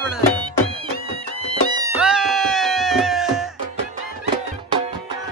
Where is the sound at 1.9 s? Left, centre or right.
Centre.